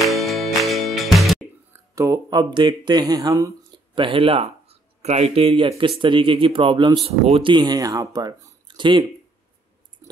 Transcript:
तो अब देखते हैं हम पहला क्राइटेरिया, किस तरीके की प्रॉब्लम्स होती हैं यहाँ पर, ठीक।